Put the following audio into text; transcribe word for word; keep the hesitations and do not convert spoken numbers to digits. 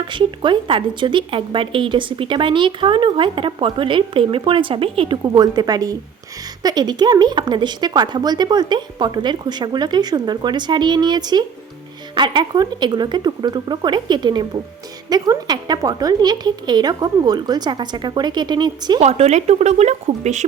সিটকোয় তাদের যদি একবার এই রেসিপিটা বানিয়ে খাওয়ানো হয়, তারা পটলের প্রেমে পড়ে যাবে, এটুকু বলতে পারি। তো এদিকে আমি আপনাদের সাথে কথা বলতে বলতে পটলের খোসাগুলোকে সুন্দর করে ছাড়িয়ে নিয়েছি, আর এখন এগুলোকে টুকরো টুকরো করে কেটে নেব। দেখুন, একটা পটল নিয়ে ঠিক এইরকম গোল গোল চাকা চাকা করে কেটে নিচ্ছি। পটলের টুকরোগুলো খুব বেশি